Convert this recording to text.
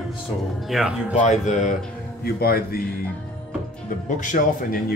So you buy the bookshelf, and then you